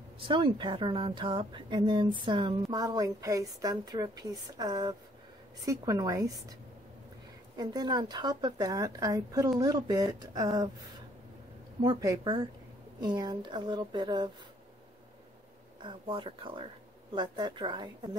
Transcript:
Sewing pattern on top, and then some modeling paste done through a piece of sequin waste. And then on top of that, I put a little bit of more paper and a little bit of watercolor. Let that dry. And